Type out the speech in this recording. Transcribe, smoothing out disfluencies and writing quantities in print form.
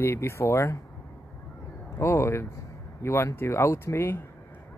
Before. Oh, you want to out me?